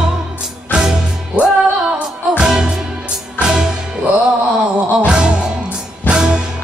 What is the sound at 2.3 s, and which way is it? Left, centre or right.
Music, centre.